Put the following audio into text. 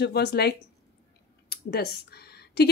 Was like this, ठीक।